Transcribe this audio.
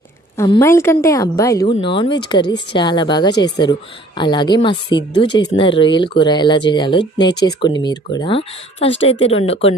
అమ్మాయిల కంటే అబ్బాయిలు non veg curries చాలా బాగా చేస్తారు. అలాగే మా సిద్ధు చేసిన రొయ్యల కూర ఎలా చేయాలో నేర్చేసుకోండి మీరు కూడా. ఫస్ట్ అయితే కొన్ని.